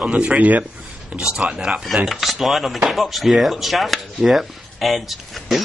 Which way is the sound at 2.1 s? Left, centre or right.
Centre.